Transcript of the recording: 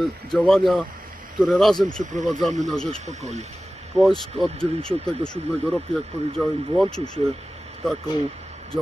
Działania, które razem przeprowadzamy na rzecz pokoju. Płońsk od 1997 roku, jak powiedziałem, włączył się w taką